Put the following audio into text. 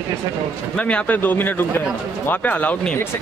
Ma'am यहाँ पे 2 minute रुक जाए, वहाँ पे अलाउड नहीं है।